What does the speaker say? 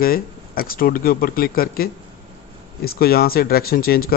गए, एक्सट्रूड के ऊपर क्लिक करके इसको यहाँ से डायरेक्शन चेंज कर।